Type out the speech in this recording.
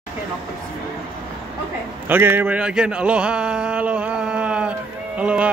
Okay, and I'll post it. Okay. Okay, everybody, again, aloha, aloha, aloha.